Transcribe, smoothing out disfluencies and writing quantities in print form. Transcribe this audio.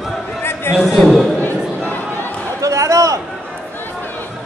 Merci.